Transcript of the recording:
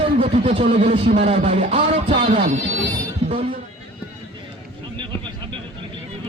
গতিতে চলে গেল সীমানার বাইরে, আরো 4 রান। দলীয়।